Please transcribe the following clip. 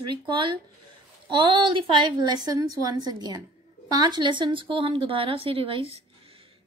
Recall all the five lessons once again. पांच lessons को हम दोबारा से रिवाइज।